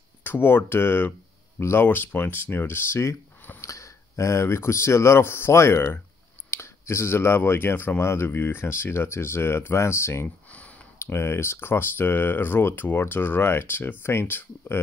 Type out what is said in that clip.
Toward the lowest points near the sea, we could see a lot of fire. This is the lava again from another view. You can see that is advancing. It's crossed the road towards the right. A faint